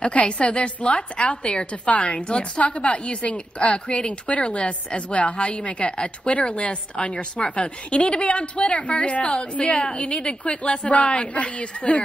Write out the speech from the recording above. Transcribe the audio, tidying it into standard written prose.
Okay, so there's lots out there to find. Let's talk about using creating Twitter lists as well, how you make a Twitter list on your smartphone. You need to be on Twitter first, folks. So you need a quick lesson on how to use Twitter.